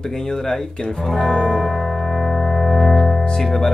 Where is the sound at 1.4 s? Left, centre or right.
Centre.